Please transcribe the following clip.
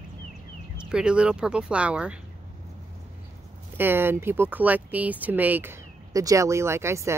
It's a pretty little purple flower. And people collect these to make the jelly, like I said.